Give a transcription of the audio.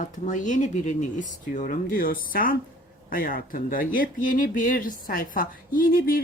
Hayatıma yeni birini istiyorum diyorsan hayatında yepyeni bir sayfa, yeni bir